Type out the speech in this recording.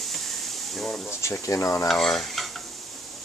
Let's check in on our